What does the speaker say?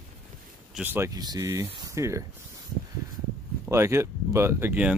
Just like you see here. Like it, but again,